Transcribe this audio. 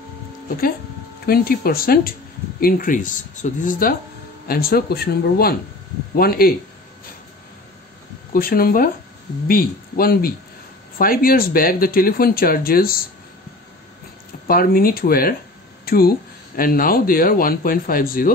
Okay, 20% increase. So this is the answer of question number 1, 1A. Question number B, 1B. 5 years back, the telephone charges per minute were 2 and now they are 1.50.